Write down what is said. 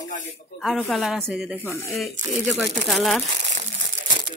আরো কালার আছে, এই যে দেখুন, এই যে কয়েকটা কালার।